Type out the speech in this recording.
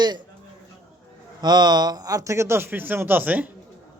হ্যাঁ, 8 থেকে 10 পিসের মতো আছে।